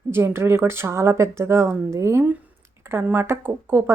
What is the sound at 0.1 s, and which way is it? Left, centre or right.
Speech, right.